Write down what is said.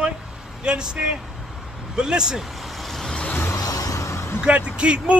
You understand? But listen, you got to keep moving.